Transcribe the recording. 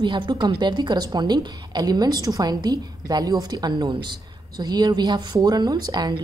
We have to compare the corresponding elements to find the value of the unknowns. So here we have 4 unknowns and